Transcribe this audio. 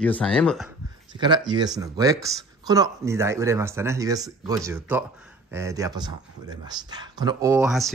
U3M、それから US の 5X。この2台売れましたね。US50 と、ディアパソン売れました。この大橋。